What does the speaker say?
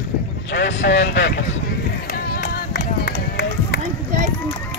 Jason Dacus. Thank you, Jason.